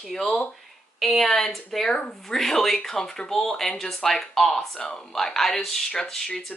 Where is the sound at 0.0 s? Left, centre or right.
Centre.